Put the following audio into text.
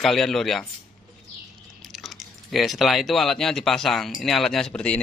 Kalian lur ya. Oke, setelah itu alatnya dipasang. Ini alatnya seperti ini.